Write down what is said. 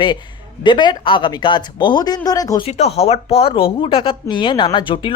দেবের আগামী কাজ। বহুদিন ধরে ঘোষিত হওয়ার পর রঘু ডাকাত নিয়ে নানা জটিল।